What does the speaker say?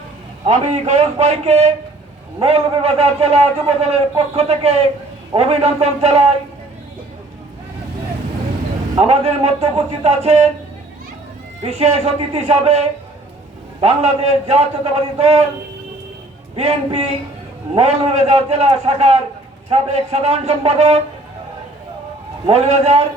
আমি গৌস ভাইকে মৌলভীবাজার জেলা যুবদলের পক্ষ থেকে অভিনন্দন জানাই। আমাদের মধ্যে উপস্থিত আছেন বিশেষ অতিথি হিসাবে বাংলাদেশ জাতীয়তাবাদী দল বিএনপি মৌলভীবাজার জেলা শাখার সাবেক সাধারণ সম্পাদক মৌলভীবাজার।